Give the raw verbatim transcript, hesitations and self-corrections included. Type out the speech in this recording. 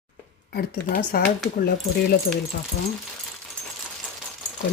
அடுத்ததாக சாதத்துக்குள்ளே பொரியலை துவையல் பார்ப்போம்.